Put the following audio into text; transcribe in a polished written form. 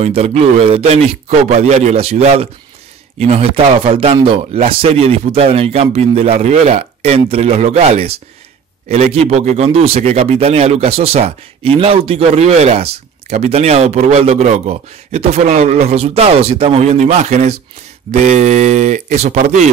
Interclube de Tenis, Copa Diario La Ciudad, y nos estaba faltando la serie disputada en el camping de la Ribera entre los locales. El equipo que conduce, que capitanea Lucas Sosa, y Náutico Riberas, capitaneado por Waldo Croco. Estos fueron los resultados y estamos viendo imágenes de esos partidos.